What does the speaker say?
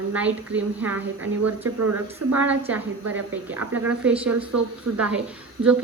Night cream ह्या आहेत आणि वरचे प्रोडक्ट्स बाळाचे आहेत बऱ्यापैकी. आपल्याकडे फेशियल सोपसुद्धा आहे, जो की.